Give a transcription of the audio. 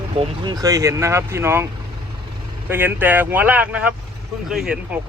ผมเพิ่งเคยเห็นนะครับ พี่น้อง เคยเห็นแต่หัวลากนะครับ เพิ่งเคยเห็นหก